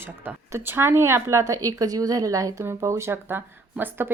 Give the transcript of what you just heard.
शकता. तर छान हे आपलं आता एकजीव झालेलं आहे, तुम्ही पाहू शकता मस्त.